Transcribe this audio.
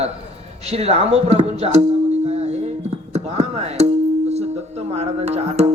श्री रामप्रभूंच्या हातामध्ये काय आहे? बाण आहे. तसं दत्त महाराजांच्या हातामध्ये.